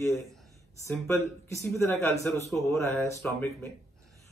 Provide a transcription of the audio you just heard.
ये सिंपल किसी भी तरह का अल्सर उसको हो रहा है स्टोमिक में।